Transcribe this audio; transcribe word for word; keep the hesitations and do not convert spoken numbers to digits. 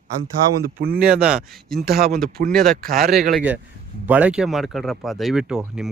ಅಂತಹ ಒಂದು ಪುಣ್ಯದ ಇಂತಹ ಒಂದು ಪುಣ್ಯದ ಕಾರ್ಯಗಳಿಗೆ ಬಳಕೆ ಮಾಡ್ಕೊಳ್ರಪ್ಪ ದಯವಿಟ್ಟು. ನಿಮ್ಮ.